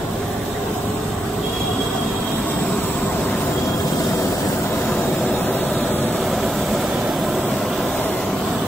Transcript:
(no speech)